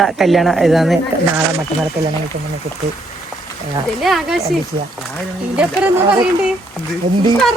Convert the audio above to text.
കല്യാണം ഇതാണ്. നാളെ മറ്റന്നാൾ കല്യാണം കഴിക്കാൻ കിട്ട്. എന്ത്?